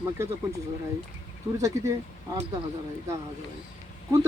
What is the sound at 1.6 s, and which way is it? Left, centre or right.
Speech, centre.